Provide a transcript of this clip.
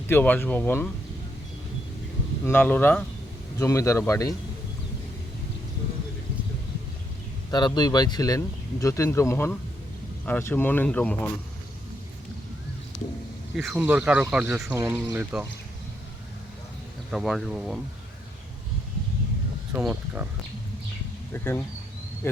দ্বিতীয় বাসভবন নালোরা জমিদার বাড়ি। তারা দুই ভাই ছিলেন, যতীন্দ্রমোহন আর হচ্ছে মনীন্দ্রমোহন। কি সুন্দর কারুকার্য সমন্বিত একটা বাসভবন, চমৎকার। দেখেন।